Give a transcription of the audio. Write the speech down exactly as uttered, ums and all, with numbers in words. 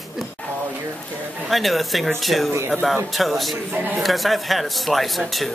I know a thing or two about toast because I've had a slice or two.